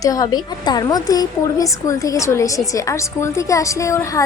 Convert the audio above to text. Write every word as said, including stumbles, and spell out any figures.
হবে। আর তার মধ্যেই পূর্বী স্কুল থেকে চলে এসেছে। আর স্কুল থেকে আসলে ওর হাত।